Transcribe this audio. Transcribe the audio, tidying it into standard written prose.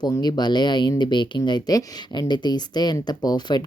పొంగి భలే అయింది బేకింగ్ అయితే. అండ్ తీస్తే ఎంత పర్ఫెక్ట్.